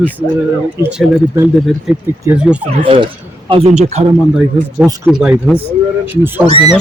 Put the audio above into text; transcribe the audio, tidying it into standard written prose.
İlçeleri, beldeleri tek tek geziyorsunuz. Evet. Az önce Karaman'daydınız, Bozkır'daydınız. Şimdi sordunuz.